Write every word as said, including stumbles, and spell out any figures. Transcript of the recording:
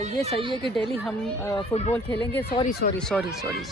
ये सही है कि डेली हम फुटबॉल खेलेंगे। Sorry sorry sorry sorry.